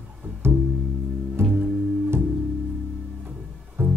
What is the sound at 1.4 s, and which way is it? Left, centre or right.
Music, right.